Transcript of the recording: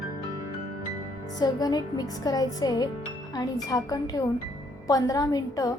सगळं नीट मिक्स करायचे आणि झाकण ठेवून 15 मिनटं.